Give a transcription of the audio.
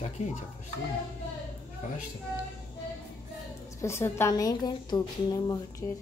Tá quente, afasta aí. Afasta. As pessoas tá nem vendo tudo, né, mordido?